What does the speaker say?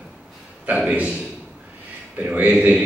Tal vez, pero es del